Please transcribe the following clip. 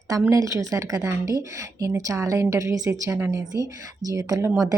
Thumbnail చూశారు కదా అండి, నేను చాలా ఇంటర్వ్యూస్ ఇచ్చాను అనేసి. జీవితంలో మొదటి.